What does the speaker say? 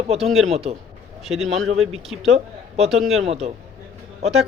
পতঙ্গের মতো। সেদিন মানুষ হবে বিক্ষিপ্ত পতঙ্গের মতো। অর্থাৎ।